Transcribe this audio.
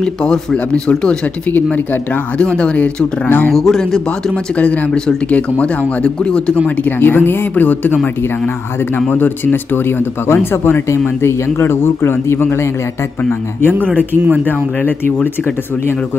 Powerful அப்படின்னு சொல்லிட்டு ஒரு சர்டிஃபிகேட் மாதிரி காட்டுறான். அது வந்து அவரை எரிச்சு விட்டுறாங்க. நான் உங்க கூட இருந்து பாத்ரூம் ஆச்சு கழுகுறேன் அப்படின்னு சொல்லிட்டு கேட்கும்போது அவங்க அது கூட ஒத்துக்க மாட்டேங்கிறாங்க. இவங்க ஏன் இப்படி ஒத்துக்க மாட்டேங்கிறாங்கன்னா அதுக்கு நம்ம வந்து ஒரு சின்ன ஸ்டோரி வந்து பார்ப்போம். ஒன்ஸ் அப்பான டைம் வந்து எங்களோட ஊருக்குள்ள வந்து இவங்கெல்லாம் எங்களை அட்டாக் பண்ணாங்க. எங்களோட கிங் வந்து அவங்க எல்லாத்தையும் ஒளிச்சு கட்ட சொல்லி எங்களுக்கு